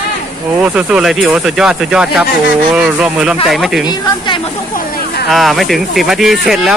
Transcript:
โอ้สู้ๆเลยพี่โอสุดยอดสุดยอดครับโอ้ร่วมมือร่วมใจไม่ถึง ร่วมใจหมดทุกคนเลยค่ะ ไม่ถึง10 นาทีเสร็จแล้ว。